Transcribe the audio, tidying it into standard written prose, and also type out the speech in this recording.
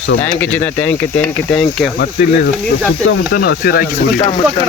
Thank you ಚಿನ್ನ, thank you, thank you, thank you. ಮತ್ತೆ ಇಲ್ಲಿ ಸುತ್ತಮುತ್ತನೂ ಹಸಿರಾಗಿ. ಸುತ್ತಮುತ್ತ.